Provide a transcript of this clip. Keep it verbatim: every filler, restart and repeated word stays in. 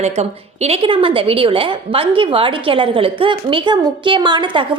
வணக்கம். இன்னைக்கு நம்ம அந்த வீடியோல வங்கி வாடிக்கையாளர்களுக்கு மிக முக்கியமான தகவல்.